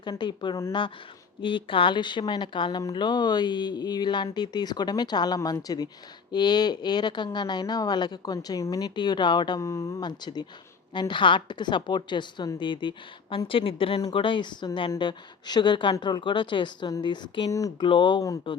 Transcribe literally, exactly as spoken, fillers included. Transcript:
ఎందుకంటే ఇప్పుడున్న ఈ కాలుష్యమైన కాలంలో ఈ ఇలాంటివి తీసుకోవడమే చాలా మంచిది. ఏ ఏ రకంగానైనా వాళ్ళకి కొంచెం ఇమ్యూనిటీ రావడం మంచిది. అండ్ హార్ట్కి సపోర్ట్ చేస్తుంది ఇది. మంచి నిద్రను కూడా ఇస్తుంది. And sugar control కూడా చేస్తుంది. స్కిన్ గ్లో ఉంటుంది.